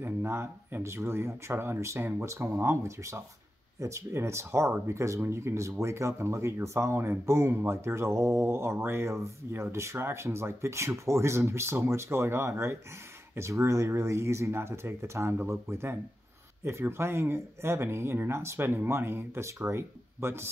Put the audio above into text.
And just really try to understand what's going on with yourself. It's hard because when you can just wake up and look at your phone and boom, like there's a whole array of, you know, distractions, like pick your poison. There's so much going on, right? It's really, really easy not to take the time to look within. If you're playing Evony and you're not spending money, that's great. But to